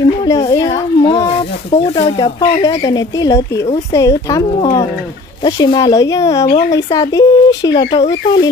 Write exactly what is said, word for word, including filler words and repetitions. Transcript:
Mua là mua bố đâu cho phao hết cho nên tí lỡ tí u xe u thắm họ đó là mà lỡ như mua người xa tí xí là cho u ta.